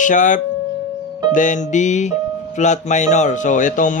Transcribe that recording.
Sharp, then D flat minor. So itong